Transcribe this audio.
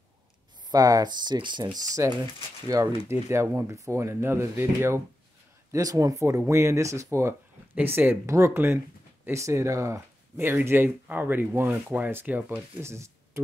5, 6, and 7. We already did that one before in another video. This one for the win. This is for, they said Brooklyn. They said Mary J. Already won Quiet Scale, but this is